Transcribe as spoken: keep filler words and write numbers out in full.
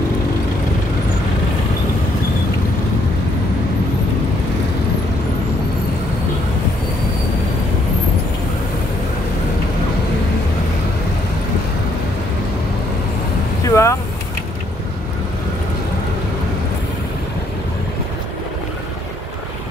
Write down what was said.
Si Bang.